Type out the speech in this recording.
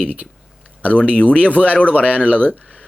ഇരിക്കും. അതുകൊണ്ട് UDFകാരോട് പറയാനുള്ളത്,